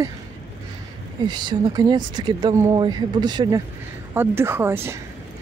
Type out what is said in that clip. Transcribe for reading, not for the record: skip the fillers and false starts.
И все, наконец-таки домой. Я буду сегодня отдыхать.